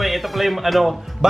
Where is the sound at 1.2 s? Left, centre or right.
Right.